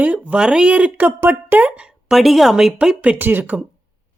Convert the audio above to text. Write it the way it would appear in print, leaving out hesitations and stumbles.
வரையறுக்கப்பட்ட படிக அமைப்பை பெற்றிருக்கும்.